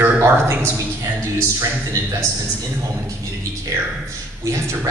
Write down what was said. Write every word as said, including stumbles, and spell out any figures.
There are things we can do to strengthen investments in home and community care. We have to.